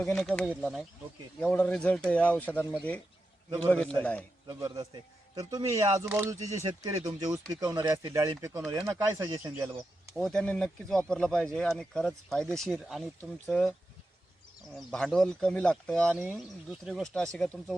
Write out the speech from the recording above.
का बघितला नाही. एवढा रिझल्ट या औषधांमध्ये मी बघितलेला आहे. जबरदस्त आहे. तर तुम्ही या आजूबाजूचे जे शेतकरी तुमचे ऊस पिकवणारे असतील, डाळिंब पिकवणारे, यांना काय सजेशन द्याल भाऊ? हो, त्यांनी नक्कीच वापरलं पाहिजे आणि खरंच फायदेशीर आणि तुमचं भांडवल कमी लागतं आणि दुसरी गोष्ट अशी का तुमचं.